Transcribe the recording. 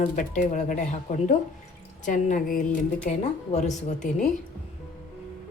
ಬಟ್ಟೆ ಒಳಗಡೆ ಹಾಕ್ಕೊಂಡು ಚೆನ್ನಾಗಿ ಲಿಂಬೆಕಾಯಿನ ಒರೆಸ್ಕೋತೀನಿ.